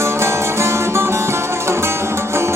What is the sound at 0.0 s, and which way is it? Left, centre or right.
Music, right.